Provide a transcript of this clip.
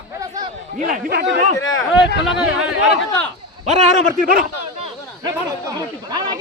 ನೀವ ಹಾಕಿದ್ದು? ಬರ, ಯಾರೋ ಬರ್ತೀರಿ, ಬರೋ. ಏ, ಬರೋ.